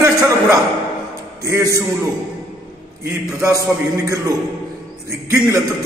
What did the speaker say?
రాష్ట్రాలు కూడా దేశంలో ఈ ప్రజాస్వామ్య ఎన్నికల్లో రిగ్గింగ్లు ఎంత.